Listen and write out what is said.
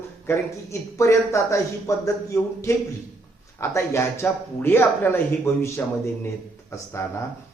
कारण की इथपर्यंत आता ही पद्धत येऊन ठेपली. आता याच्या पुढे आपल्याला हे भविष्यामध्ये नेत असताना.